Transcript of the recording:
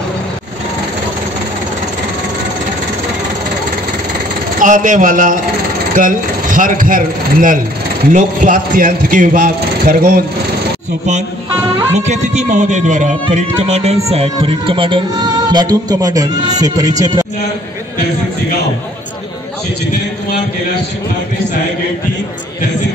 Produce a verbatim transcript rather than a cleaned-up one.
आने वाला कल हर घर नल, लोक स्वास्थ्य यांत्रिकी विभाग खरगोन। सोपान मुख्य अतिथि महोदय द्वारा परेड कमांडर, सहायक parade commander, platoon commander से परिचय प्राप्त। तहसील सिगांव श्री जितेंद्र कुमार कैलाश ठाकरे सहायक तीन तहसील।